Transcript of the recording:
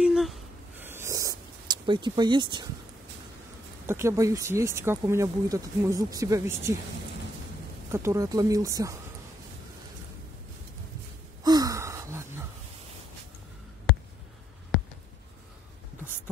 Пойти поесть? Так я боюсь есть, как у меня будет этот мой зуб себя вести, который отломился. Ладно.